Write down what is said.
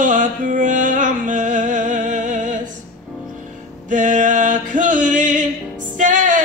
I promise that I couldn't stay.